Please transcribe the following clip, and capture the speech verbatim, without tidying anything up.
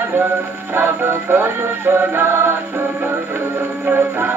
সব কলুষ।